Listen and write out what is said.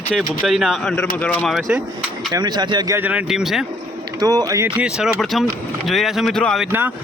છે ભૂપતાજીના અંડરમાં કરવામાં આવે છે. એમની સાથે 11 જણાની ટીમ છે. તો અહીંયાથી સર્વપ્રથમ જોઈ રહ્યા છો મિત્રો, આવી રીતના.